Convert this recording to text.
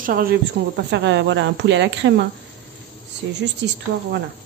Chargé, parce qu'on ne veut pas faire voilà, un poulet à la crème, hein. C'est juste histoire, voilà.